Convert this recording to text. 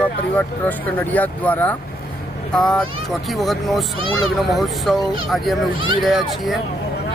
પરિવાર ટ્રસ્ટ નડિયાદ દ્વારા આ ચોથી વખતનો સમૂહ લગ્ન મહોત્સવ આજે અમે ઉજવી રહ્યા છીએ.